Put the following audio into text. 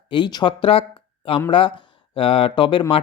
এই ছত্রাক আমরা টবের মাটি।